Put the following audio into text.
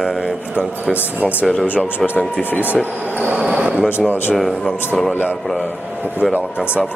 Portanto, penso que vão ser jogos bastante difíceis, mas nós vamos trabalhar para poder alcançar.